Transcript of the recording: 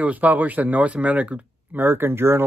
It was published in North American Journal.